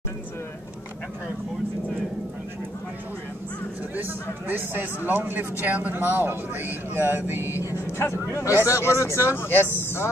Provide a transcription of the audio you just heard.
The emperor called in the Manchurians. So this says "Long live Chairman Mao." Is that what it says? Yes.